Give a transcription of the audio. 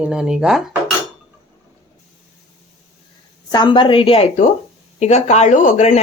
ನಾನೀಗ ಸಾಂಬಾರ್ ರೆಡಿ ಆಯಿತು. ಈಗ ಕಾಳು ಒಗ್ಗರಣೆ.